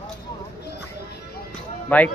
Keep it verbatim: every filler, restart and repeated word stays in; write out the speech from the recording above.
भाई।